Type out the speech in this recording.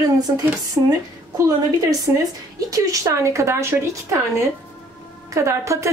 Fırınınızın tepsisini kullanabilirsiniz. 2-3 tane kadar, şöyle 2 tane kadar patates.